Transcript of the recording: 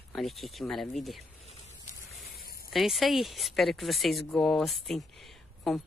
Olha aqui que maravilha. Então é isso aí. Espero que vocês gostem.